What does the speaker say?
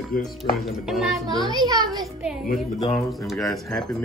Good experience at McDonald's And my today. mommy have experience. Went to McDonald's and we got his Happy Meal.